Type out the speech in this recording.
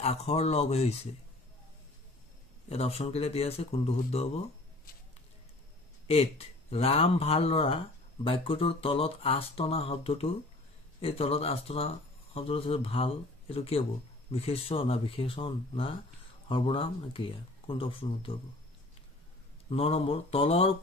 আখৰ লগ হৈছে। ইয়াত অপশ্যন কেইটা দিয়া আছে, কোনটো শুদ্ধ হ'ব? 8, ৰাম ভাল ল'ৰা বাক্যটোৰ তলত আঁচ টনা শব্দটো, এই তলত আঁচ টনা শব্দটো ভাল, এইটো কি হ'ব? বিশেষ্য না বিশেষণ না সৰ্বনাম না ক্ৰিয়া? কোনটো অপশ্যন শুদ্ধ হ'ব? 9 নম্বৰ, তলৰ।